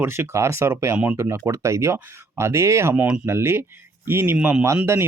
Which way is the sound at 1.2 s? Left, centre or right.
Right.